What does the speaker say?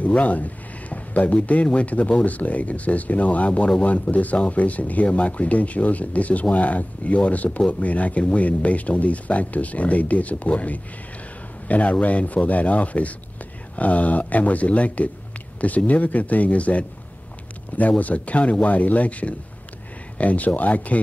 Run. But we then went to the Voters League and says, you know, I want to run for this office, and here are my credentials, and this is why you ought to support me, and I can win based on these factors. And they did support me. And I ran for that office and was elected. The significant thing is that that was a countywide election. And so I came